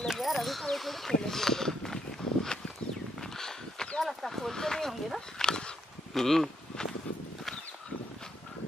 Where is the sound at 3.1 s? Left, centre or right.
Centre.